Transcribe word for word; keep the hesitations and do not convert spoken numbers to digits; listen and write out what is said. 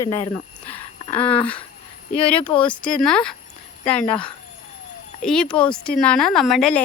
ഉണ്ടായിരുന്നു. ഈ ഒരു പോസ്റ്റിൽ നിന്ന് ഇതാണ്ടോ, ഈ പോസ്റ്റിൽ നിന്നാണ് നമ്മുടെ.